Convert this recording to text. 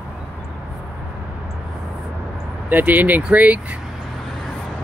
At the Indian Creek.